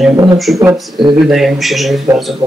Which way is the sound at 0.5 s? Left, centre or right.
Centre.